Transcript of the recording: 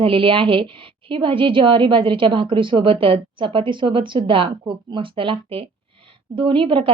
झालेली आहे. ही भाजी ज्वारी बाजरीच्या भाकरीसोबतच चपातीसोबतसुद्धा खूप मस्त लागते. दोन्ही प्रकार.